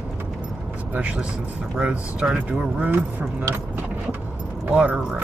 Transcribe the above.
Especially since the roads started to erode from the water.